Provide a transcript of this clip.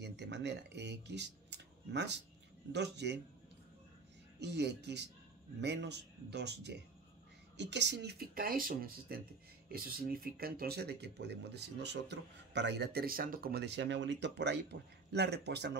Siguiente manera, x más 2y y x menos 2y. ¿Y qué significa eso, mi asistente? Eso significa entonces de que podemos decir nosotros, para ir aterrizando, como decía mi abuelito por ahí, pues la respuesta no.